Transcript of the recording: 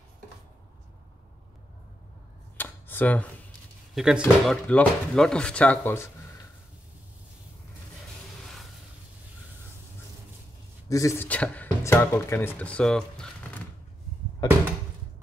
So you can see a lot of charcoals. This is the charcoal canister. So okay.